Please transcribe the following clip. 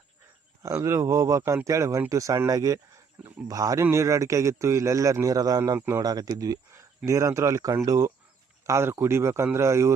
ಅಂದ್ರೆ ಹೋಗ್ಬೇಕಂತೇಳಿ ಹೊಂಟಿವಿ ಸಣ್ಣಗೆ. ಭಾರಿ ನೀರು ಅಡಿಕೆ ಆಗಿತ್ತು. ಇಲ್ಲೆಲ್ಲರ ನೀರು ಅದ ಅಂತ ನೋಡಾಕತ್ತಿದ್ವಿ. ನೀರಂತೂ ಅಲ್ಲಿ ಕಂಡು, ಆದ್ರೆ ಕುಡಿಬೇಕಂದ್ರೆ ಇವ್ರು.